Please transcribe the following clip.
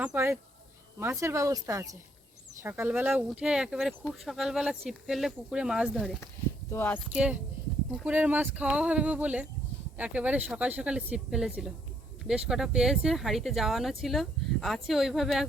পায়ে মাছের ব্যবস্থা আছে। সকালবেলা উঠে একেবারে খুব সকালবেলা ছিপ ফেললে পুকুরে মাছ ধরে। তো আজকে পুকুরের মাছ খাওয়া হবে বলে একেবারে সকাল সকালে ছিপ ফেলেছিল। বেশ কটা পেয়েছে, হাঁড়িতে যাওয়ানো ছিল, আছে ওইভাবে।